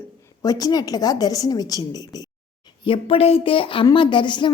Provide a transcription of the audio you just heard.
వచ్చినట్లుగా దర్శనమిచ్చింది. ఎప్పుడైతే అమ్మ దర్శనం